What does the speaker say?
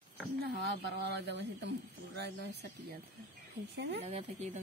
ना हवा बरवा एकदम एकदम पूरा एकदम सट गया था। ऐसे ना? लगा था कि एकदम।